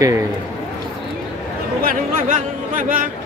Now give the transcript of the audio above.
Oke.